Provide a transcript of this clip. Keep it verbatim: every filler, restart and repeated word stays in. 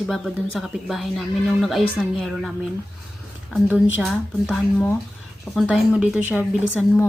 Si Baba dun sa kapitbahay namin, yung nag-ayos ng yero namin. Andun siya, puntahan mo. Papuntahin mo dito siya, bilisan mo.